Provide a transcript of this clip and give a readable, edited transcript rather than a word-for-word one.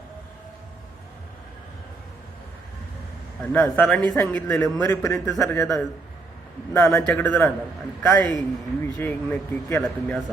ना सरांनी सांगितलेलं मरेपर्यंत सरजा नानांच्याकडेच राहणार. आणि काय विषय नक्की केला तुम्ही असा?